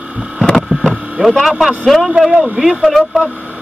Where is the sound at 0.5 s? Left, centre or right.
Centre.